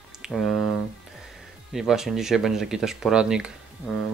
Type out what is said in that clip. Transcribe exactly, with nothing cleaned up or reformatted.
I właśnie dzisiaj będzie taki też poradnik.